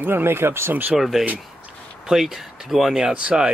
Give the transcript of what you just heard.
I'm going to make up some sort of a plate to go on the outside.